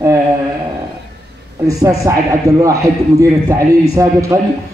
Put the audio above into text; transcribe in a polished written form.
الأستاذ سعد عبد الواحد مدير التعليم سابقا.